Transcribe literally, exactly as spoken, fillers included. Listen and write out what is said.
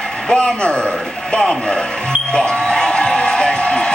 Bomber, bomber, bomber. Thank you.